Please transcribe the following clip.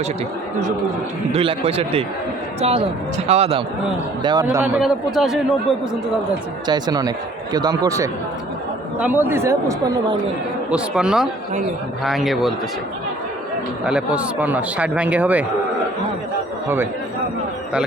65। 265। 2,65,000। চা দাম। চাওয়া দাম। হ্যাঁ। দেওয়ার দাম বল। 85, 90 পর্যন্ত দাম যাচ্ছে। চাইছেন অনেক। কেউ দাম করছে? দাম বলতেছে 55 ভাঙে। 55 ভাঙে। ভাঙ্গে বলতেছে। তাহলে 55, 60 ভাঙ্গে হবে? হ্যাঁ। হবে। তাহলে।